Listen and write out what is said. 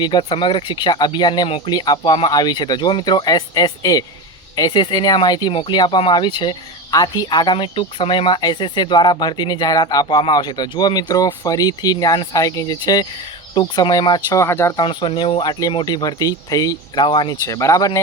વિગત સમગ્ર શિક્ષા અભિયાનને મોકલી આપવામાં આવી છે. તો જુઓ મિત્રો, એસએસએને આ માહિતી મોકલી આપવામાં આવી છે. આથી આગામી ટૂંક સમયમાં એસએસએ દ્વારા ભરતીની જાહેરાત આપવામાં આવશે. તો જુઓ મિત્રો, ફરીથી જ્ઞાન સહાયકની જે છે ટૂંક સમયમાં 6390 આટલી મોટી ભરતી થઈ રહેવાની છે, બરાબર ને?